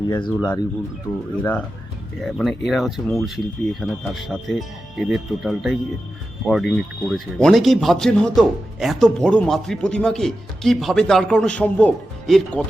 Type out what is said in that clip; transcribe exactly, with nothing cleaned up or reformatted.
রিয়াজুল, আরিবুল, তো এরা মানে এরা হচ্ছে মূল শিল্পী এখানে, তার সাথে এদের টোটালটাই কোঅর্ডিনেট করেছে। অনেকেই ভাবছেন হয়তো এত বড় মাতৃ প্রতিমাকে কিভাবে দাঁড় করানো সম্ভব, এর কত।